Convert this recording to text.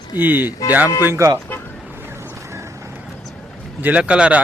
ఈ డ్యామ్కు ఇంకా జలకళ.